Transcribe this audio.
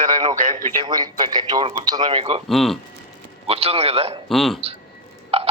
అని ఒక ఆయన పిటేపులు కట్టేవాడు గుర్తుందా మీకు? గుర్తుంది కదా?